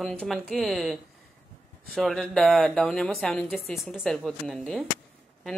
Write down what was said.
నుంచి మనకి shoulder down ఏమో 7 ఇంచెస్ తీసుకుంటే సరిపోతుందండి. అండ్